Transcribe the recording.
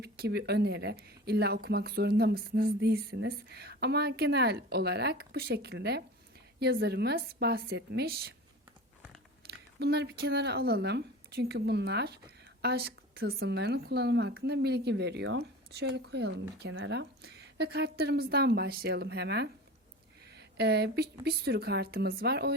Ki bir öneri. İlla okumak zorunda mısınız? Değilsiniz. Ama genel olarak bu şekilde yazarımız bahsetmiş. Bunları bir kenara alalım. Çünkü bunlar aşk tılsımlarının kullanımı hakkında bilgi veriyor. Şöyle koyalım bir kenara. Ve kartlarımızdan başlayalım hemen. Bir sürü kartımız var. O